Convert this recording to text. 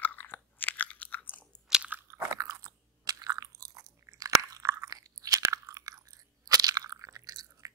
(no speech)